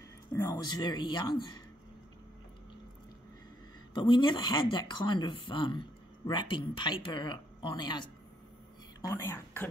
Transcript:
When I was very young. But we never had that kind of wrapping paper on our.